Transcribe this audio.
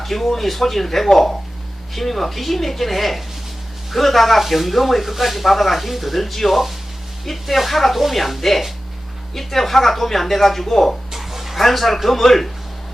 기운이 소진되고 힘이 막 기심이 해. 그러다가 경금의 끝까지 받아가 힘이 더 들지요. 이때 화가 도움이 안 돼. 이때 화가 도움이 안 돼가지고 관살금을.